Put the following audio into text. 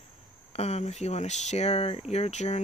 If you want to share your journey.